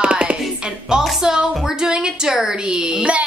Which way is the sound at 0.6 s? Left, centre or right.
Centre.